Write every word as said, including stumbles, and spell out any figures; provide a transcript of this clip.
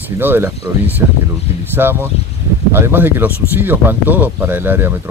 Sino de las provincias que lo utilizamos. Además de que los subsidios van todos para el área metropolitana.